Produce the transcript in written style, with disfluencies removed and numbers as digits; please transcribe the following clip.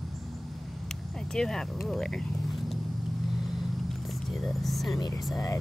I do have a ruler. Let's do the centimeter side.